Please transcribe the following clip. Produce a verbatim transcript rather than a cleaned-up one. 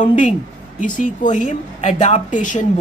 इसी को ही एडाप्टेशन।